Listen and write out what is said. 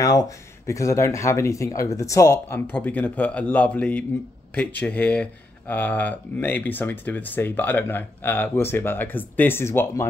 Now, because I don't have anything over the top, I'm probably going to put a lovely picture here, maybe something to do with the sea, but I don't know. We'll see about that, because this is what my